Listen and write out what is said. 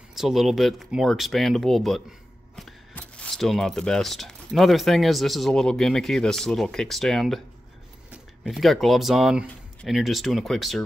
It's a little bit more expandable, but still not the best. Another thing is this is a little gimmicky, this little kickstand. If you got gloves on and you're just doing a quick